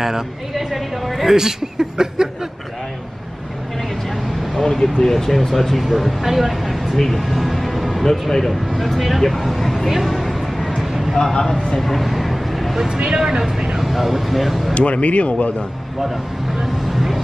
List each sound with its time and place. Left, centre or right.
0.0 s speech: centre
1.3 s speech: centre
4.6 s speech: centre
7.0 s speech: centre
8.1 s speech: centre
8.5 s speech: centre
9.8 s a sound: centre
10.8 s vehicle: centre
11.7 s a sound: centre
12.8 s speech: right
13.2 s speech: centre
14.7 s speech: left
16.6 s speech: centre